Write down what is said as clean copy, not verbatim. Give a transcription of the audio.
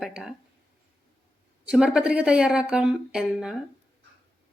ചുമർപത്രിക തയ്യാറാക്കാം എന്ന.